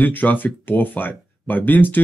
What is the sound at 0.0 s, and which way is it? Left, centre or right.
Speech, left.